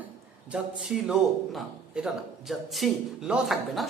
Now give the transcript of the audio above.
যাচ্ছিল না, এটা না, যাচ্ছি, ল থাকবে না।